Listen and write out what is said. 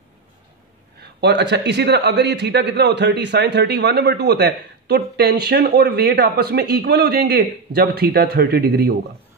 और अच्छा इसी तरह अगर ये थीटा कितना हो 30, साइन 30 1/2 होता है, तो टेंशन और वेट आपस में इक्वल हो जाएंगे जब थीटा 30 डिग्री होगा।